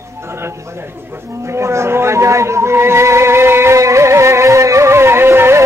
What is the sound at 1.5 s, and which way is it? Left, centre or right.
Music, right.